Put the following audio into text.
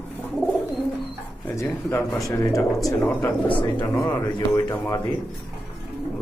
এই যে ডান পাশের এটা হচ্ছে নর, ডাকতেছে এটা নর, আর এই যে ওইটা মাদি।